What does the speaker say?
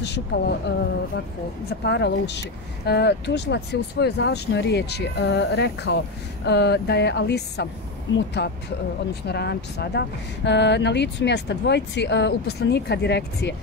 Šupalo ovako, zaparalo uši. Tužilac je u svojoj završnoj riječi rekao da je Alisa Mutap, odnosno Ramić sada, na licu mjesta dvojici uposlenika direkcije.